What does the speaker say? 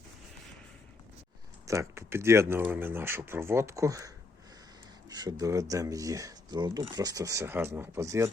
Так, під'єднували ми нашу проводку. Що доведемо її до ладу, просто все гарно.